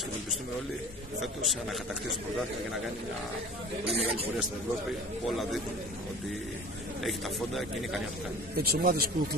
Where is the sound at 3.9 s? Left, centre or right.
Right.